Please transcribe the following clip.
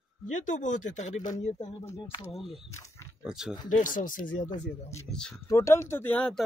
ये तो बहुत है, तकरीबन ये तकरीबन 150 होंगे। अच्छा, 150 से ज़्यादा होंगे। अच्छा, टोटल तो यहाँ।